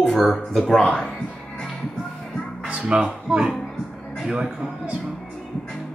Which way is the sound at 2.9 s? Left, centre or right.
Centre.